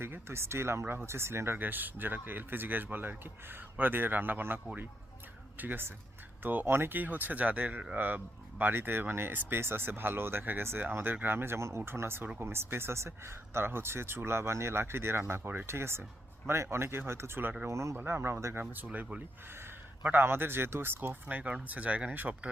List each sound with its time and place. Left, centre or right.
0.0 s speech: right
1.5 s speech: right
17.7 s speech: right
17.9 s speech: right
18.6 s a man's voice: right
21.2 s speech: right